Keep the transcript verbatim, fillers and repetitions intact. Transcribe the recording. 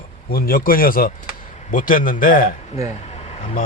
운 여건이어서 못 됐는데 네. 아마.